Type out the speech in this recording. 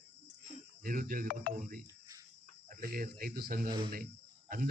నిరుద్యోగ యువత ఉంది, అట్లాగే రైతు సంఘాలు ఉన్నాయి.